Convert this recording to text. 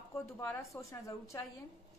आपको दोबारा सोचना ज़रूर चाहिए।